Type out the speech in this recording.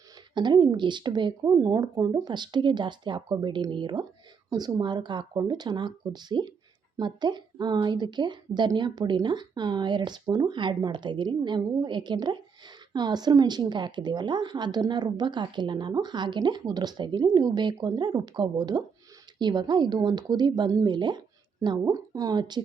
ಅಂದರೆ ನಿಮ್ಗೆ ಎಷ್ಟು ಬೇಕು ನೋಡಿಕೊಂಡು ಫಸ್ಟಿಗೆ ಜಾಸ್ತಿ ಹಾಕ್ಕೋಬೇಡಿ ನೀರು, ಒಂದು ಸುಮಾರಕ್ಕೆ ಹಾಕ್ಕೊಂಡು ಚೆನ್ನಾಗಿ ಕುದಿಸಿ. ಮತ್ತು ಇದಕ್ಕೆ ಧನಿಯಾ ಪುಡಿನ 2 ಸ್ಪೂನು ಆ್ಯಡ್ ಮಾಡ್ತಾಯಿದ್ದೀನಿ ನಾವು. ಏಕೆಂದರೆ ಹಸಿರು ಮೆಣಸಿನ್ಕಾಯಿ ಹಾಕಿದ್ದೀವಲ್ಲ, ಅದನ್ನು ರುಬ್ಬಕ್ಕೆ ಹಾಕಿಲ್ಲ ನಾನು, ಹಾಗೆಯೇ ಉದುರಿಸ್ತಾಯಿದ್ದೀನಿ. ನೀವು ಬೇಕು ಅಂದರೆ ರುಬ್ಕೋಬೋದು. ಇವಾಗ ಇದು ಒಂದು ಕುದಿ ಬಂದಮೇಲೆ ನಾವು.